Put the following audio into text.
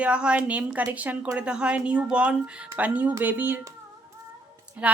দেওয়া হয়, name correction করে দেওয়া হয়, নিউ বর্ন বা নিউ বেবির।